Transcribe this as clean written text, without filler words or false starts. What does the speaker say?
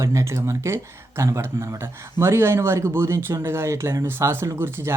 పడినట్లుగా మనకి కనబడుతుంది అనమాట. మరియు ఆయన వారికి బోధించుండగా ఇట్లా నేను శాస్త్రుల గురించి.